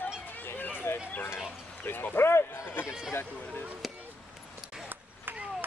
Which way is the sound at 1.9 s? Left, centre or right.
Left.